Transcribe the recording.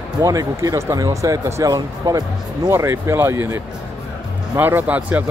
Mua niinku kiinnostaa niin on se, että siellä on paljon nuoria pelaajia, niin mä odotan, että sieltä